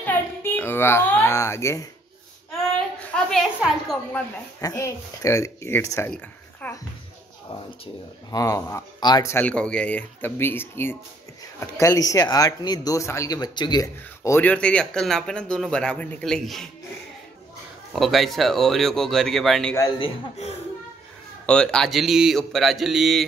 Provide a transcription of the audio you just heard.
वाह, हाँ आगे। अब 1 साल का हूँ मैं। 8 साल का। हाँ, 8 साल का हो गया ये, तब भी इसकी अक्कल इसे 8 नहीं 2 साल के बच्चों की है। और तेरी अक्कल ना पे ना दोनों बराबर निकलेगी। और गाइस ओरियो को घर के बाहर निकाल दिया। और आजली ऊपर आजली।